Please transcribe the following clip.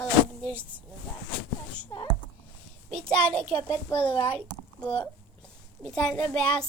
Alabilirsiniz arkadaşlar. Bir tane köpek balığı var bu. Bir tane de beyaz.